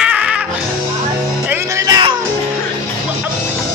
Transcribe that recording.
Eh, dali na!